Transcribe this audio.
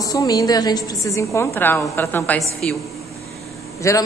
Sumindo e a gente precisa encontrar, ó, para tampar esse fio. Geralmente